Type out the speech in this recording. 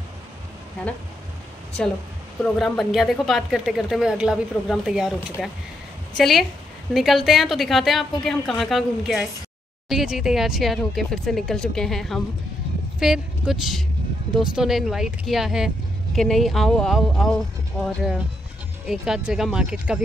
है ना। चलो प्रोग्राम बन गया। देखो बात करते करते मैं अगला भी प्रोग्राम तैयार हो चुका है। चलिए निकलते हैं तो दिखाते हैं आपको कि हम कहाँ कहाँ घूम के आए। चलिए जी तैयार श्यार होके फिर से निकल चुके हैं हम। फिर कुछ दोस्तों ने इनवाइट किया है कि नहीं आओ आओ आओ, और एक आध जगह मार्केट का भी।